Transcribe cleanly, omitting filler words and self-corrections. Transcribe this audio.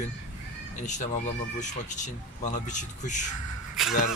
Eniştem ablamla buluşmak için bana bir çift kuş ver.